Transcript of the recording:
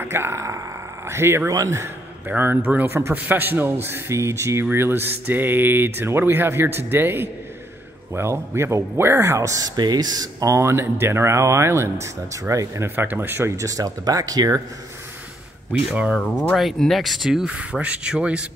Hey everyone, Baron Bruno from Professionals Fiji Real Estate. And what do we have here today? Well, we have a warehouse space on Denarau Island. That's right. And in fact, I'm going to show you just out the back here. We are right next to Fresh Choice.